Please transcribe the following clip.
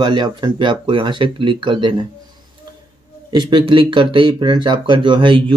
वाले ऑप्शन पे आपको यहाँ से क्लिक कर देना है। इस पे क्लिक करते ही फ्रेंड्स आपका जो है